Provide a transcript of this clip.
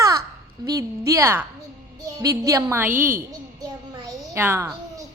വിദ്യ. വിദ്യമ്മായി. വിദ്യമായി. ആ.